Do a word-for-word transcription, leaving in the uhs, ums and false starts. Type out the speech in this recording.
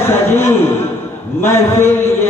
सजी महफिल ये।